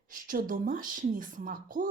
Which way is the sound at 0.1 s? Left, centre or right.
Right.